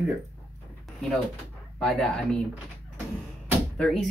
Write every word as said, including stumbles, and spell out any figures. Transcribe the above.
You know, by that I mean they're easy.